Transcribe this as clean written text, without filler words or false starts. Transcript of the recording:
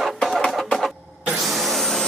(no speech)